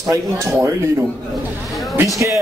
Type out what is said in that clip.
Strikke en trøje lige nu. Vi skal.